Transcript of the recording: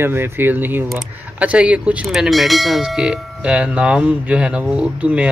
हमें फेल नहीं हुआ। अच्छा, ये कुछ मैंने मेडिसिन के नाम जो है ना वो उर्दू में।